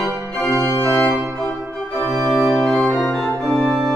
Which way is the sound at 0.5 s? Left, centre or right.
Left.